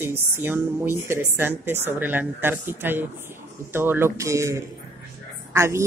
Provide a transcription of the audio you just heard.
Exhibición muy interesante sobre la Antártica y todo lo que había.